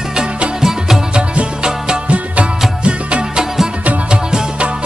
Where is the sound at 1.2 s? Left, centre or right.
Right.